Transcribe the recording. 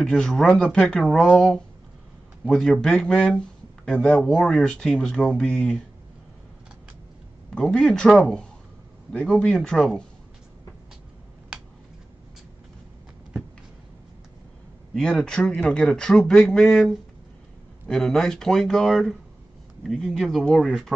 Just run the pick and roll with your big men, and that Warriors team is going to be in trouble. They're going to be in trouble. You get a true big man and a nice point guard, you can give the Warriors problems.